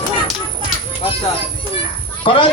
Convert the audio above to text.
করো।